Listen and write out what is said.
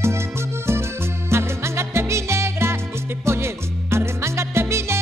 Arremángate mi negra este pollerón, arremángate mi negra.